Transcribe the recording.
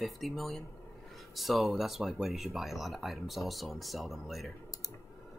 50 million. So that's why when you should buy a lot of items also and sell them later.